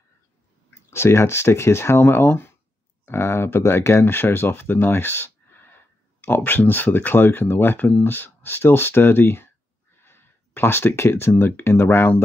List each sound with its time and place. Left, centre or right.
0.8 s speech: left